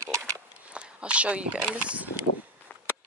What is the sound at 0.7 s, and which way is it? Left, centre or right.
Speech, right.